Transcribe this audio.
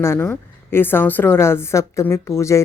ఈ సంవత్సరం రథసప్తమి పూజ.